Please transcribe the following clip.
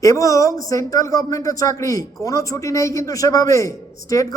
এবং সেন্ট্রাল গভর্নমেন্টের চাকরি, কোনো ছুটি নেই কিন্তু সেভাবে। স্টেট।